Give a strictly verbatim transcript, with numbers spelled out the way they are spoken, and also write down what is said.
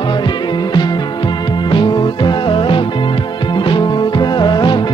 ሮዛ ሮዛ።